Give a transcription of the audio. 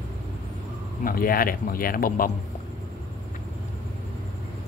Màu da đẹp, màu da nó bông bông.